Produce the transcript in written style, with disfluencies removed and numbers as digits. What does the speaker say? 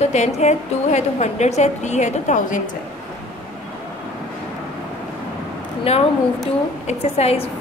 तो टेंथ है, 2 है तो हंड्रेड्स है, 3 है तो थाउजेंड्स है। Now move to exercise.